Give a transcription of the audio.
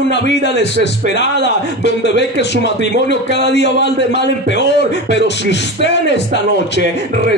Una vida desesperada, donde ve que su matrimonio cada día va de mal en peor. Pero si usted en esta noche